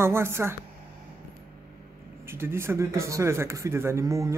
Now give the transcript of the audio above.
Avoir ça. Tu te dis sans doute que ce sont les sacrifices des animaux.